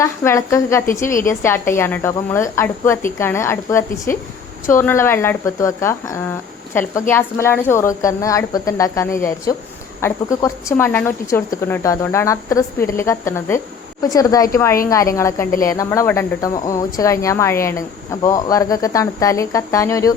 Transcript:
വിളക്കൊക്കെ കത്തിച്ച് video start ചെയ്യാണ് കേട്ടോ. അപ്പോൾ നമ്മൾ അടുപ്പ് കത്തിക്കാണ്. അടുപ്പ് കത്തിച്ച് ചോറിനുള്ള വെള്ളം അടുപ്പത്ത് വെക്കുക. ചിലപ്പോൾ ഗ്യാസ് മേലാണ് ചോറ് വെക്കാന്ന് അടുപ്പത്ത് ഉണ്ടാക്കാമെന്ന് വിചാരിച്ചു. അടുപ്പൊക്കെ കുറച്ച് മണ്ണെണ്ണ ഒറ്റിച്ച് കൊടുത്തിക്കണം കേട്ടോ. അതുകൊണ്ടാണ് അത്ര സ്പീഡിൽ കത്തണത്. ഇപ്പോൾ ചെറുതായിട്ട് മഴയും കാര്യങ്ങളൊക്കെ ഉണ്ടല്ലേ, നമ്മളവിടെ ഉണ്ട് കേട്ടോ. ഉച്ച കഴിഞ്ഞാൽ മഴയാണ്. അപ്പോൾ വിറകൊക്കെ തണുത്താൽ കത്താനൊരു